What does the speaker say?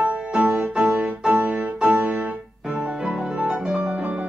(no speech)